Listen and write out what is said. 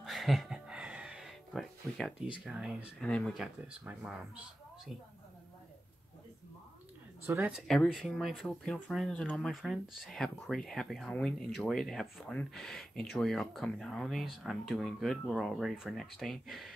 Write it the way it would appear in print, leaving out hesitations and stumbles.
But we got these guys, and then we got this, my mom's. See? So that's everything, my Filipino friends and all my friends. Have a great, happy Halloween. Enjoy it. Have fun. Enjoy your upcoming holidays. I'm doing good. We're all ready for next day.